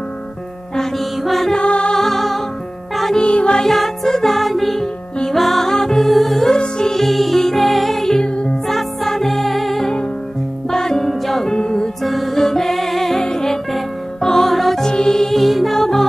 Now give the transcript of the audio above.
谷はな谷はやつだに岩ぶしでゆささね万丈うずめておろちの。